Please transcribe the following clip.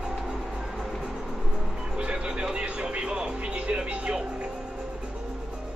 Vous êtes le dernier survivant, finissez la mission.